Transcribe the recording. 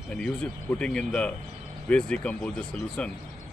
And use it, putting in the waste decomposer solution.